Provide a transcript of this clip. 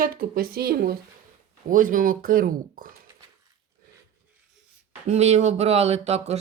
Спочатку посіємо, візьмемо керук. Ми його брали також.